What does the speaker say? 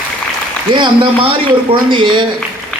ஏன் அந்த மாதிரி ஒரு குழந்தைய?